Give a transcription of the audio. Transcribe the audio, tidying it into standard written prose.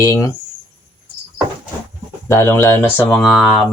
Lalong lalo na sa mga